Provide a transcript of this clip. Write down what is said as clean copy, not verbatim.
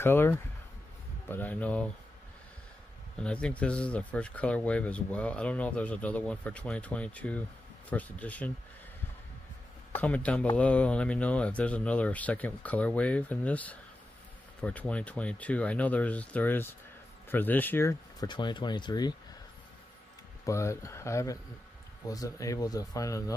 Color, but I know, and I think this is the first colorwave as well. I don't know if there's another one for 2022 first edition. Comment down below and let me know if there's another second color wave in this for 2022. I know there is for this year, for 2023, but I wasn't able to find another.